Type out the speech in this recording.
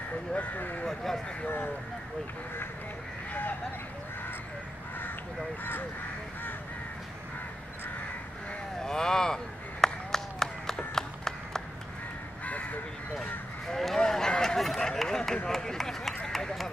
So you have to adjust your weight. Put the weight. Ah. That's the winning ball. I want in our team. I don't have.